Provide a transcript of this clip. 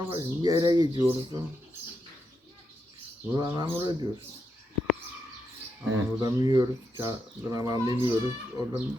Bir yere gidiyoruz. Burada Anamur'a diyoruz. Anamur'dan biniyoruz. Çadır'a biniyoruz. Oradan.